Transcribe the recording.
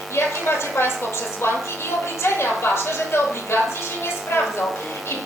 Jakie macie Państwo przesłanki i obliczenia wasze, że te obligacje się nie sprawdzą? I